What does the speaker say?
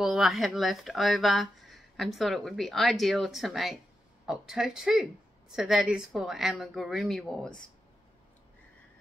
All I had left over and thought it would be ideal to make Octo 2. So that is for Amigurumi Wars.